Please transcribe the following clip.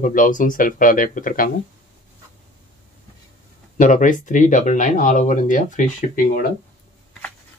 ப்ளவுஸும் செல்ஃப் கலர்லேயே கொடுத்துருக்காங்க. இதோட price 399, all over India free ஷிப்பிங்கோட.